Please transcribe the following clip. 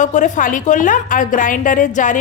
করে ফালি করলাম আর গ্রাইন্ডারের জারে।